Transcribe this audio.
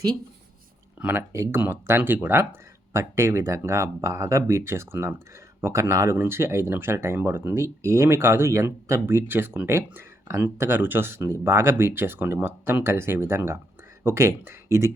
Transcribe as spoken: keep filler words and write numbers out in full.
మన ఎగ్ మొత్తానికి కూడా పట్టే విధంగా బాగా బీట్ చేసుకుందాం. ఒక నాలుగు నుంచి ఐదు నిమిషాల టైం పడుతుంది. ఏమి కాదు, ఎంత బీట్ చేసుకుంటే అంతగా రుచి వస్తుంది. బాగా బీట్ చేసుకోండి మొత్తం కలిసే విధంగా. ఓకే, ఇది.